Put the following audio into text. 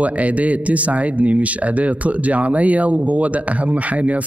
أداة تساعدني مش أداة تقضي عليا، وهو ده أهم حاجة.